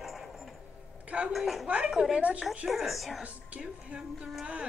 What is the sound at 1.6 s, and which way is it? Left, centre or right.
Speech, right.